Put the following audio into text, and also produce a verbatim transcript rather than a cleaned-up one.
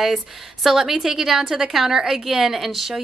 So let me take you down to the counter again and show you.